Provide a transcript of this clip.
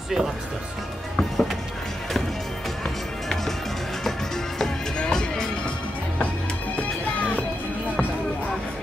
See you upstairs.